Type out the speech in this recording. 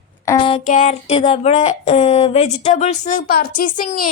Carrot, ഇതാ ഇവിടെ vegetables purchasing.